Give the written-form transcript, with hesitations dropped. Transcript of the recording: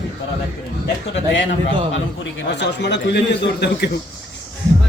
তারা দায়িত্ব নেন। দায়িত্বটা দেন, আমরা পালন করি কিনা। আর চশমাটা খুলে নিয়ে দৌড় দাও কেউ।